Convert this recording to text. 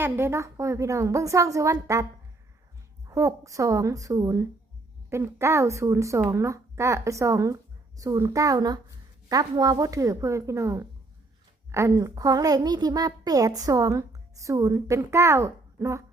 นเด้เนาะพ่อแม่พี่น้องเบิ่งซ่องสุวรรณตัด620เป็น902เนาะ9209เนาะกลับหัวบ่ถือพ่อแม่พี่น้อง อันของเลขมีที่มา820เป็น9เนาะ